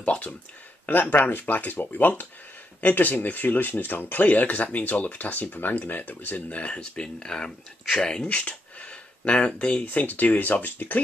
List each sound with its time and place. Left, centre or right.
0.0 s speech: left
1.1 s speech: left; by 8.3 s centre
8.3 s speech: left
9.9 s speech: left